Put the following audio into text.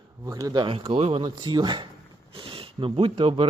Виглядає, коли воно ціле. Ну, будьте обережні.